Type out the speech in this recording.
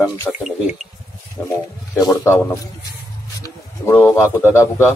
Search అనేది మేము చేపడతా ఉన్నాం. ఇప్పుడు మాకు దాదాపుగా.